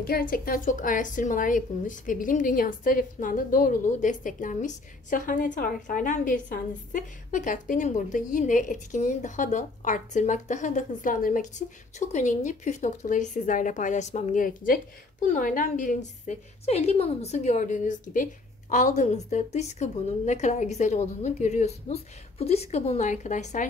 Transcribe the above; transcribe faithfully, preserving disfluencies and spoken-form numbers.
Gerçekten çok araştırmalar yapılmış ve bilim dünyası tarafından da doğruluğu desteklenmiş şahane tariflerden bir tanesi. Fakat benim burada yine etkinliğini daha da arttırmak, daha da hızlandırmak için çok önemli püf noktaları sizlerle paylaşmam gerekecek. Bunlardan birincisi, şöyle limonumuzu gördüğünüz gibi aldığınızda dış kabuğunun ne kadar güzel olduğunu görüyorsunuz. Bu dış kabuğunu arkadaşlar